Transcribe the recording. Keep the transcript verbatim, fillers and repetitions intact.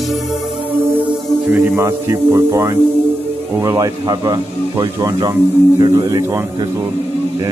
Trinity Mass Cube Point, Overlight, Hyper, Positron Jump, Circle Electron Crystal.